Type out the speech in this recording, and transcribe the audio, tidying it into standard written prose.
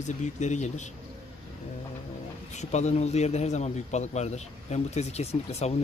Bize büyükleri gelir. Küçük balığın olduğu yerde her zaman büyük balık vardır. Ben bu tezi kesinlikle savunuyorum.